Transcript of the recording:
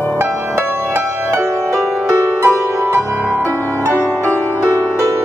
(no speech)